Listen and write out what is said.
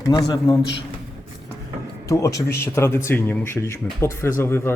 Na zewnątrz. Tu oczywiście tradycyjnie musieliśmy podfrezowywać.